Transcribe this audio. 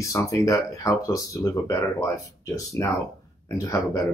Something that helps us to live a better life just now and to have a better